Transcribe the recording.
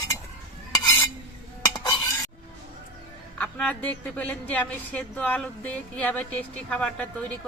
আপনারা দেখতে পেলেন যে আমি সেদ্ধ আলু দিয়ে কীভাবে টেস্টি খাবারটা তৈরি।